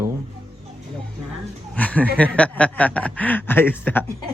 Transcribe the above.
Look na. Ayos na.